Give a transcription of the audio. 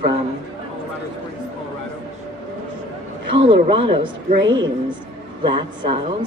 From? Colorado Springs, Colorado. Colorado Springs. That sounds